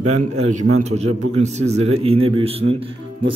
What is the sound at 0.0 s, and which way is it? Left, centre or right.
Speech, right.